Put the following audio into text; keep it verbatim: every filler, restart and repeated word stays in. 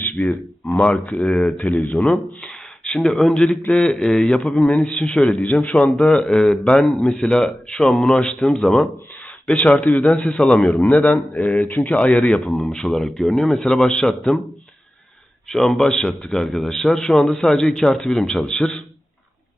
Bir mark e, televizyonu. Şimdi öncelikle e, yapabilmeniz için şöyle diyeceğim. Şu anda e, ben mesela şu an bunu açtığım zaman beş artı birden ses alamıyorum. Neden? E, çünkü ayarı yapılmamış olarak görünüyor. Mesela başlattım. Şu an başlattık arkadaşlar. Şu anda sadece iki artı birim çalışır.